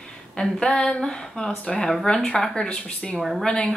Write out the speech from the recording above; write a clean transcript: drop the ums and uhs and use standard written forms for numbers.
And then what else do I have? Runtracker, just for seeing where I'm running.